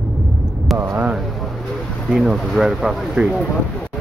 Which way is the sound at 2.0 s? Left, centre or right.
Centre.